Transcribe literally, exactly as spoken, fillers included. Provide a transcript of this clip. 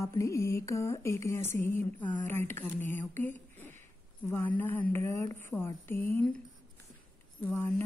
आपने एक एक जैसे ही राइट करने हैं। Okay, one hundred fourteen, one.